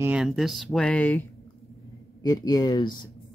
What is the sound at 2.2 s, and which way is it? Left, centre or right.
Speech, centre.